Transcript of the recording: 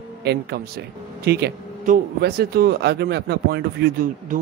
Income से, ठीक है। तो वैसे तो अगर मैं अपना point of view दूँ।